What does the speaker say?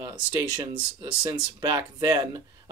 stations since back then.